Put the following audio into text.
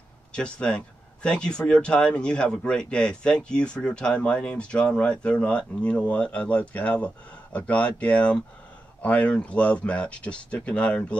Just think. Thank you for your time, and you have a great day. Thank you for your time. My name's John Wright. They're not, and you know what? I'd like to have a goddamn iron glove match. Just stick an iron glove.